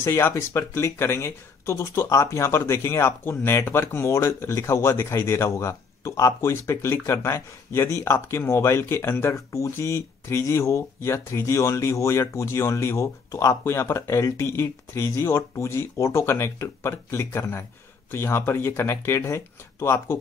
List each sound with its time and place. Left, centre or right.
0.0 s speech: left
9.3 s speech: left